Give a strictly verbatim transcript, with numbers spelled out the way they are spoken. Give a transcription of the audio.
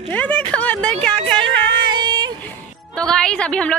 ये देखो बंदर क्या कर रहा है। तो गाइस अभी हम लोग।